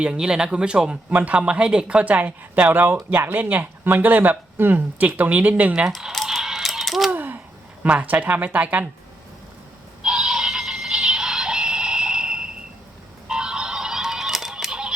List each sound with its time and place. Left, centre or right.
0.0 s speech: centre
6.2 s a sound: centre
7.1 s a sound: right
7.9 s speech: right
10.0 s synthetic singing: centre
13.2 s music: centre